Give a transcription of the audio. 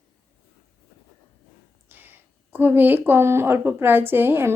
খুবই কম অল্প প্রাইসেই আমি।